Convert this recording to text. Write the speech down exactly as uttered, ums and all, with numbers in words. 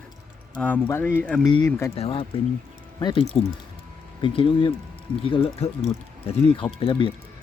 อ่าหมู่บ้านไม่เอ่อมีเหมือนกันแต่ว่าเป็นไม่ได้เป็นกลุ่ม เป็นเคสตรงนี้บางทีก็เลอะเทอะไปหมดแต่ที่นี่เขาเป็นระเบียบ